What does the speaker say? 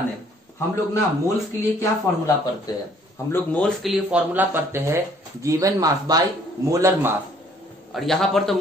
हम लोग ना मोल्स के लिए क्या फॉर्मूला पढ़ते हैं, हम लोग मोल्स के लिए फॉर्मूला पढ़ते हैं given mass by molar mass, और यहाँ पर तो।